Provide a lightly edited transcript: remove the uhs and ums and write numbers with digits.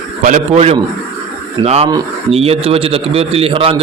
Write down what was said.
പലപ്പോഴും നാം നിയ്യത്ത് വെച്ച് തക്ബീറത്തുൽ ഇഹ്റാം.